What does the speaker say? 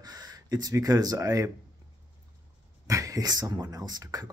It's because I pay someone else to cook.